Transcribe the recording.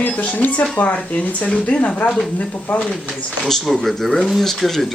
Що ні ця партія, ні ця людина в раду б не попали близько. Послухайте, ви мені скажіть.